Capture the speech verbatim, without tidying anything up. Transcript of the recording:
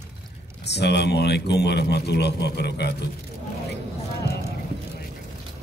Assalamualaikum warahmatullahi wabarakatuh.